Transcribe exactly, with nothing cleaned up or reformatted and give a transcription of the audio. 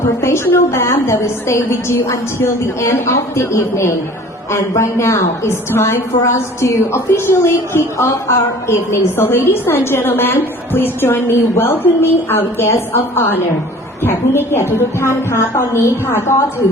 Professional band that will stay with you until the end of the evening. And right now, it's time for us to officially kick off our evening. So ladies and gentlemen, please join me welcoming our guest of honor. แขกผู้มีเกียรติทุกๆท่านคะ ตอนนี้ค่ะก็ถือ